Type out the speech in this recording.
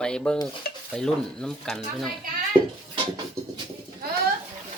ไปเบิ่งไปลุ้นนำกันพี่น้อง